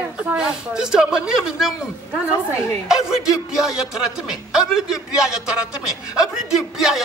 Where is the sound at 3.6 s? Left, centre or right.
Centre.